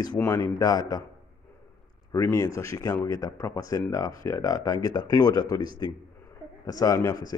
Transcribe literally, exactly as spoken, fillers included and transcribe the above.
This woman him daughter remain so she can go get a proper send off for her daughter and get a closure to this thing. That's all me have to say.